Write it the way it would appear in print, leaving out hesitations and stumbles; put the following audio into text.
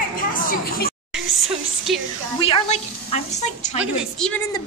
Past you guys. I'm so scared, guys. We are like, I'm just like trying to. Look at this. Even in the